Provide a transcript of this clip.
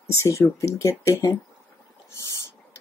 इसे यूपिन कहते हैं।